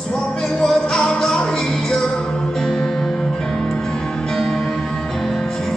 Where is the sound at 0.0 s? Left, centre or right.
Centre.